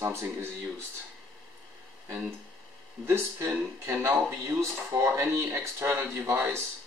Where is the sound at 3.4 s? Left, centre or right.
Right.